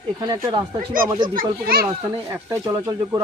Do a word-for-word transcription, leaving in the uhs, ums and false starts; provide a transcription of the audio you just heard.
এখানে একটা রাস্তা ছিল, আমাদের বিকল্প কোনো রাস্তা নেই, একটাই চলাচলযোগ্য।